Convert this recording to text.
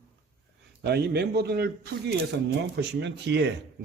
이 메인보드를 풀기 위해서는요, 보시면 뒤에.